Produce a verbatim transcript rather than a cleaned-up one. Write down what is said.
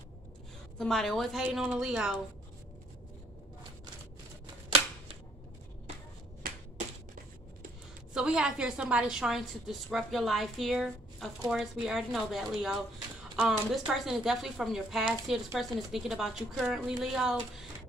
Somebody always hating on a Leo. So we have here somebody's trying to disrupt your life here. Of course, we already know that, Leo. Um, this person is definitely from your past here. This person is thinking about you currently, Leo.